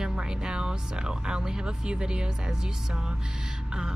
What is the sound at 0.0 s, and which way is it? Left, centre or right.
Speech, centre.